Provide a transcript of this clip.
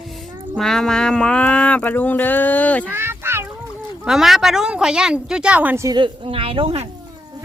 มามามาปะลุงเด้อ มามาปะลุงขอย่านเจ้าเจ้าหันสิหงายลงหัน.